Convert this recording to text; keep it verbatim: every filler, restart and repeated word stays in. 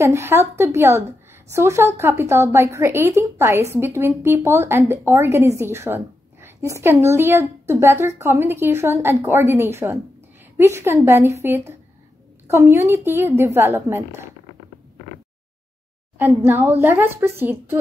Can help to build social capital by creating ties between people and the organization. This can lead to better communication and coordination, which can benefit community development. And now, let us proceed to